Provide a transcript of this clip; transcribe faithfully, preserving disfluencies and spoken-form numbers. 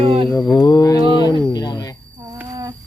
บบุญ พี่น้องเลย อ่า